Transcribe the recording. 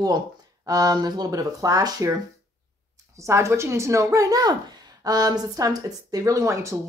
Cool. There's a little bit of a clash here. So Sag, what you need to know right now is it's time they really want you to